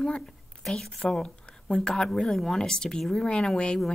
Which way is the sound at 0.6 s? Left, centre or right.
Centre.